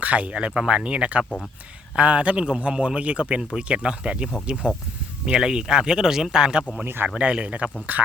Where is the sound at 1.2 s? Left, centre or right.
Left.